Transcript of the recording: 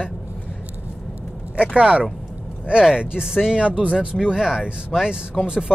É caro, de 100 a 200 mil reais, mas como se fala,